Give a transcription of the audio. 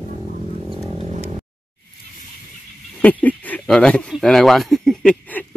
Rồi đây, đây này các bạn.